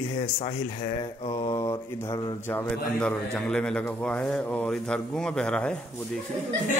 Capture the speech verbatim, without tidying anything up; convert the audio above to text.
है साहिल है और इधर जावेद अंदर जंगले में लगा हुआ है और इधर गूंगा बह रहा है, वो देखिए।